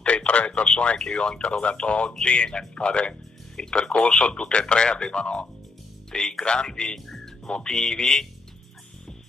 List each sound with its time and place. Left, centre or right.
0.0 s radio: left
0.5 s speech: left